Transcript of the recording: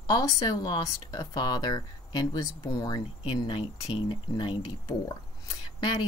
Also lost a father and was born in 1994. Maddie